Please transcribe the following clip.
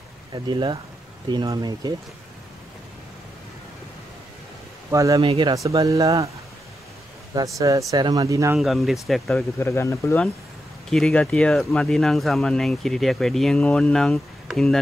හැදිලා තියෙනවා මේකේ. ඔයාලා මේකේ රස බලලා රස සැර මදි නම් ගම්මිරිස් ටිකක් තව එකතු කරගන්න පුළුවන්. කිරි ගතිය මදි නම් සාමාන්‍යයෙන් කිරි ටිකක් වැඩියෙන් ඕන නම් හින්දා.